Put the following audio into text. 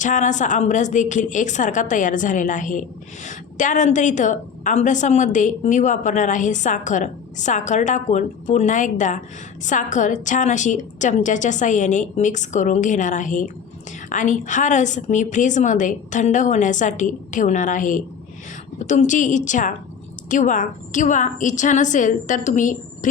छान असा आमरस देखील एकसारखा तयार झालेला आहे. त्यानंतर इथं आमरसामध्ये मी वापरणार आहे साखर. साखर टाकून पुन्हा एकदा साखर छान अशी चमच्याच्या साहाय्याने मिक्स करून घेणार आहे आणि हा रस मी फ्रीजमध्ये थंड होण्यासाठी ठेवणार आहे. तुमची इच्छा किंवा इच्छा नसेल तर तुम्ही.